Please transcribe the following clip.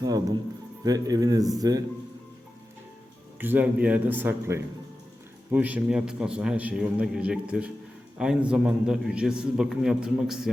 Alın ve evinizde güzel bir yerde saklayın. Bu işlemi yaptıktan sonra her şey yoluna girecektir. Aynı zamanda ücretsiz bakım yaptırmak isteyen